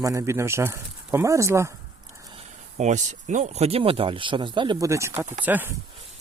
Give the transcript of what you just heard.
У мене, бідна, вже померзла. Ось. Ну, ходімо далі. Що нас далі буде чекати, це.